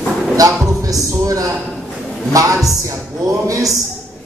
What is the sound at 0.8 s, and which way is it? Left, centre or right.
A man's voice, right.